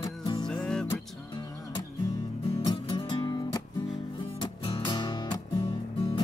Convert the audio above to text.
Every time.